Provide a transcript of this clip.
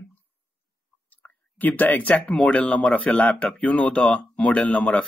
Give the exact model number of your laptop. You know the model number of